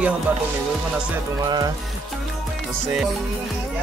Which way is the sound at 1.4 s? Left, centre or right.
Centre.